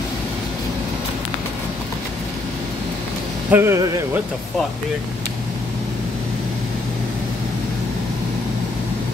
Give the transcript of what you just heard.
What the fuck, dude?